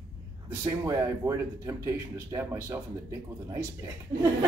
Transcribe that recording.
The same way I avoided the temptation to stab myself in the dick with an ice pick.